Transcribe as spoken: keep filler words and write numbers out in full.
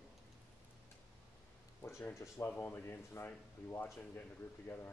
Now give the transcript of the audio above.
What's your interest level in the game tonight? Are you watching, getting the group together?